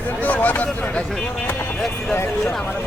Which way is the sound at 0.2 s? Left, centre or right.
Left.